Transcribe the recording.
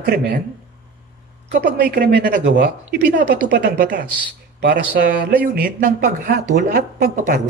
Krimen? Kapag may krimen na nagawa, ipinapatupad ang batas para sa layunin ng paghatol at pagpaparusa.